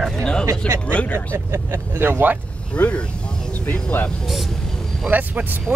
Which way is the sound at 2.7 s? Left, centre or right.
Left.